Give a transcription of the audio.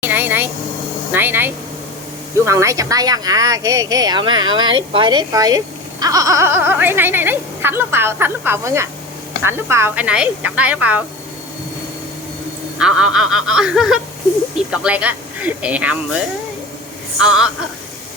ไหนไหน ไหนไหน อยู่ฝั่งไหนจับได้ยังโอเคโอเคเอามาเอามาดิปล่อยดิปล่อยดิเอาเอาเอาเอาไอ้ไหนไหนไหนทันหรือเปล่าทันหรือเปล่ามึงอะทันหรือเปล่าไอ้ไหนจับได้หรือเปล่า เอาเอาเอาเอาเอา ติดกับเหล็กละไอ้หำเอ้ย เอาเอาเอา